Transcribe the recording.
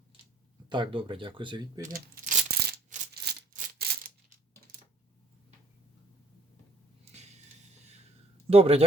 Так, добре, дякую за відповіді. Добре, дякую.